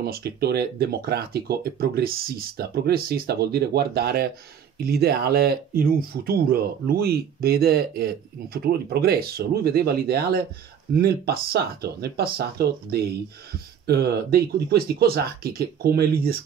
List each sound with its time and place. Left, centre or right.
0.0 s speech: right